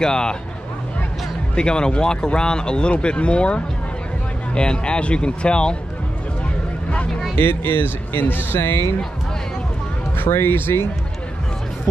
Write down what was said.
I think I'm gonna walk around a little bit more, and as you can tell, it is insane, crazy.